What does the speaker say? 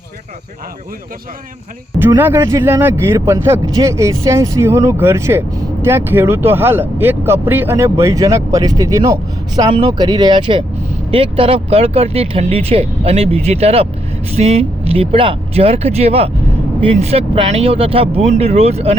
જૂનાગઢ જિલ્લાના ગીર પંથક, જે એશિયાઈ સિંહોનું ઘર છે, ત્યાં ખેડૂતો હાલ એક કપરી અને ભયજનક પરિસ્થિતિનો સામનો કરી રહ્યા છે. એક તરફ કડકડતી ઠંડી છે અને બીજી તરફ સિંહ, દીપડા, ઝર્ખ જેવા હિંસક પ્રાણીઓ તથા ભૂંડ રોજ અને